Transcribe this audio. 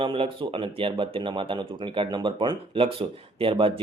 નામ લખશું અને ત્યારબાદ તેમના માતાનો ચૂંટણી કાર્ડ નંબર પણ લખશું. ત્યારબાદ.